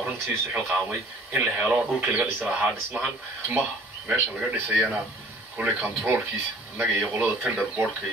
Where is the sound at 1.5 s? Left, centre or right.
Right.